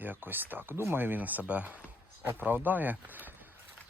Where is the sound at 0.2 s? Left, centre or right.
Right.